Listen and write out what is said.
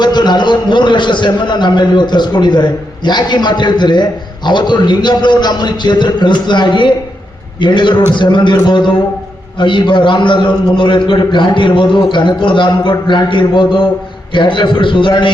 ಇವತ್ತು 43 ಲಕ್ಷ ಸೆಮನ್ನ ನಮ್ಮಲ್ಲಿ ಇವಾಗ ತರಿಸ್ಕೊಂಡಿದ್ದಾರೆ. ಯಾಕೆ ಮಾತು ಹೇಳ್ತಾರೆ? ಅವತ್ತು ಲಿಂಗಪ್ಪನವ್ರು ನಮ್ಮನೆ ಕ್ಷೇತ್ರಕ್ಕೆ ಕಳಿಸ್ದಾಗಿ ಎಳ್ಳಿಗರು ಸೆಮಂದ್ ಇರ್ಬೋದು, ಈ ರಾಮನಗರ ಒಂದು 350 ಕೋಟಿ ಪ್ಲಾಂಟ್ ಇರ್ಬೋದು, ಕನಕಪುರದ 600 ಕೋಟಿ ಪ್ಲಾಂಟ್ ಇರ್ಬೋದು, ಕ್ಯಾಟ್ಲ್ ಫೀಡ್ ಸುಧಾರಣೆ.